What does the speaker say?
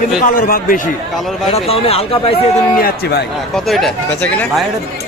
কিন্তু কালোর ভাগ বেশি। কালোর ভাগ এটা তো আমি হালকা পাইছি, এই জন্য নিয়ে যাচ্ছি ভাই। হ্যাঁ, কত এটা বেচা কিনা? ভাই, এটা।